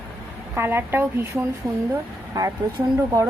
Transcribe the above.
কালারটাও ভীষণ সুন্দর আর প্রচণ্ড গরম।